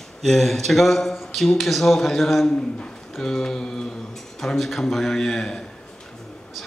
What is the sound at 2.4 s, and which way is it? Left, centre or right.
A man's voice, centre.